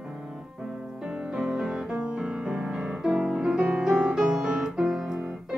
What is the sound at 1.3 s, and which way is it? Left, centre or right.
Music, centre.